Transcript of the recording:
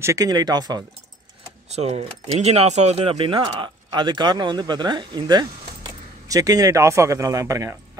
Check engine light off ஆகுது. So engine off ஆகுது அப்படின்னா அது காரணம் வந்து பார்த்தீங்கன்னா இந்த check engine light off ஆகிறதுனால தான். பாருங்கள்.